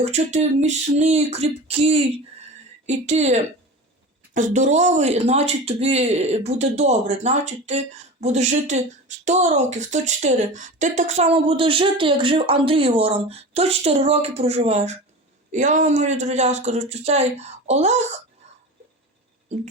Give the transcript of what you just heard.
Якщо ти міцний, кріпкий і ти здоровий, значить, тобі буде добре, значить, ти будеш жити 100 років, 104. Ти так само будеш жити, як жив Андрій Ворон, 104 роки проживеш. Я вам, мої друзі, скажу, що цей Олег.